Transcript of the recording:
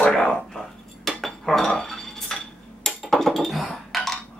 Voidaan ottaa.